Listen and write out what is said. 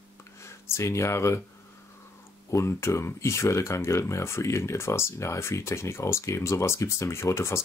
10 Jahre. Und ich werde kein Geld mehr für irgendetwas in der HiFi-Technik ausgeben. Sowas gibt es nämlich heute fast